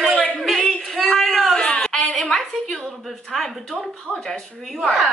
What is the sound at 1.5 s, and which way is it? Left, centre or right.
Speech, centre.